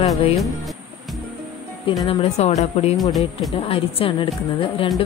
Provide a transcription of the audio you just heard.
റവയും പിന്നെ നമ്മുടെ സോഡാപ്പൊടിയും കൂടെ ഇട്ടിട്ട് അരിച്ചാണ് എടുക്കുന്നത്. രണ്ട്